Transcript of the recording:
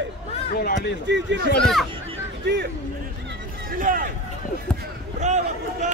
Здорово, Лиза. Еще, Лиза. Иди! Стреляй! Право, куда?